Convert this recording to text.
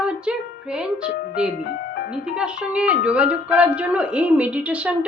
হচ্ছে ফ্রেঞ্চ দেবী। নীতিকার সঙ্গে যোগাযোগ করার জন্য এই মেডিটেশনটা।